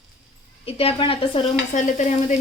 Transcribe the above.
इथे आपण आता सर्व मसाले तर ह्यामध्ये.